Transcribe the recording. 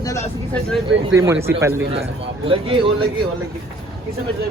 Ito yung municipal nila. Lagi, o lagi, o lagi. Kinsa may driver?